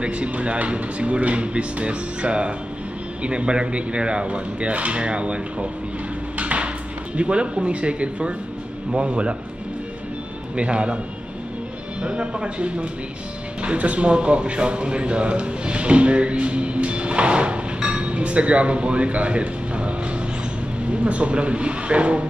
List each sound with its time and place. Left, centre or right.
0.0 s speech: right
6.3 s a sound: right
7.2 s speech: right
10.5 s speech: right
12.0 s a man's voice: right
20.9 s speech: right